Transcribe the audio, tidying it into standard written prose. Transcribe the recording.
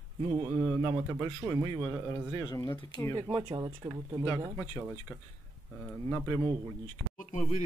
Ну, нам это большой, мы его разрежем на такие. Ну, как мочалочка будто бы, да? Как мочалочка. На прямоугольнички. Вот мы вырезали.